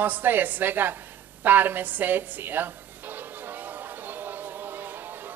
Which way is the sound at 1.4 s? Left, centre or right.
Right.